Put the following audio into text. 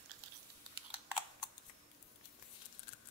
(no speech)